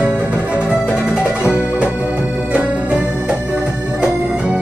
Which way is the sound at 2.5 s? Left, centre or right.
Centre.